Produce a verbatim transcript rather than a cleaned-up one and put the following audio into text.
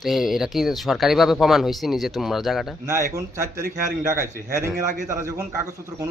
তো এটা কি সরকারিভাবে প্রমাণ হয়েছে নিজে তোমার জায়গাটা? না, এখন চার তারিখ হেয়ারিং ডাকাইছে। হেয়ারিং এর আগে তারা যখন কাগজপত্র কোনো।